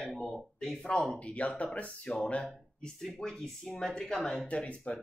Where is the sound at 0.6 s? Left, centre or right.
Centre.